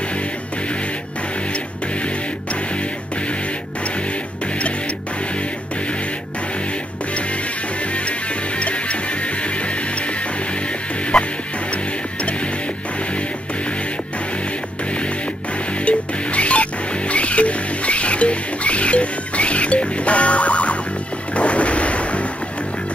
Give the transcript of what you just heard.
(no speech)